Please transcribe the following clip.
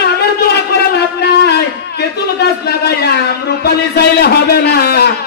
আমের দোয়া করে লাভ নাই, তেঁতুল গাছ লাগাইয়া আমরুপালি চাইলে হবে না।